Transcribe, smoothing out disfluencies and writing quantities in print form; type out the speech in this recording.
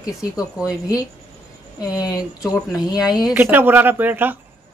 किसी को कोई भी चोट नहीं आई है। कितना पुराना पेड़ था?